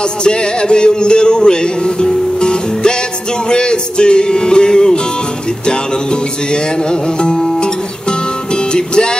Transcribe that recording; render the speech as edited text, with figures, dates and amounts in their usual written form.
Tabby, your little ring. That's the red state blues. Deep down in Louisiana. Deep down.